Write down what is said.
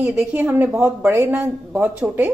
ये देखिए, हमने बहुत बड़े ना बहुत छोटे।